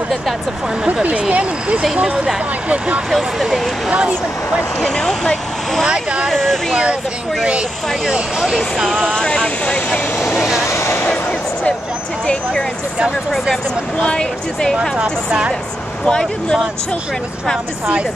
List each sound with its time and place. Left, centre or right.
1.3 s speech: right
3.1 s speech: centre
4.8 s speech: centre
8.8 s speech: centre
10.8 s a sound: left
14.0 s speech: centre
15.0 s speech: right
16.1 s speech: centre